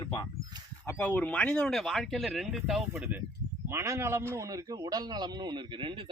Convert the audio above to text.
இருப்பான். அப்ப ஒரு மனிதனுடைய வாழ்க்கையில ரெண்டு தேவைப்படுது. மனநலம்னு ஒன்று இருக்கு, உடல் நலம்னு ஒன்று இருக்கு. ரெண்டு.